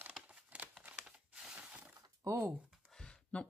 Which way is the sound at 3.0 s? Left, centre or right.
Left.